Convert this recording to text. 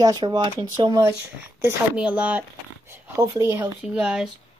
Guys for watching so much. This helped me a lot. Hopefully it helps you guys.